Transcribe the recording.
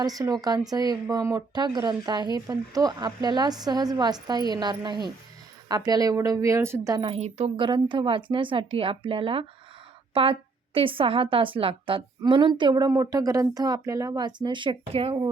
श्लोकांचं एक मोठा ग्रंथ आहे, पण तो आपल्याला सहज वाचता येणार नाही. आपल्याला एवढं वेळसुद्धा नाही. तो ग्रंथ वाचण्यासाठी आपल्याला 5 ते 6 तास लागतात. म्हणून तेवढं मोठं ग्रंथ आपल्याला वाचणं शक्य.